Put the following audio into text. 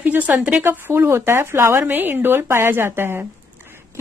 फिर जो संतरे का फूल होता है, फ्लावर में इंडोल पाया जाता है।